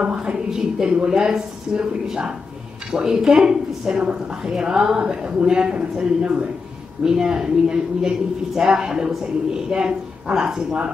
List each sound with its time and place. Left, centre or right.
0.0 s a woman's voice: centre